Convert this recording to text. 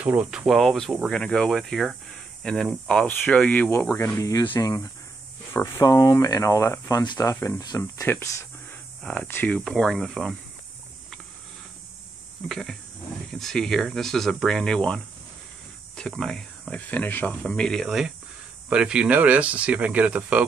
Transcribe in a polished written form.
Total of 12 is what we're going to go with here. And then I'll show you what we're going to be using for foam and all that fun stuff and some tips to pouring the foam. Okay, you can see here, this is a brand new one. Took my finish off immediately. But if you notice, let's see if I can get it to focus.